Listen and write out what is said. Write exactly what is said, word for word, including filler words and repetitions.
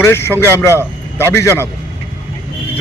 সঙ্গে আমরা দাবি জানাবো।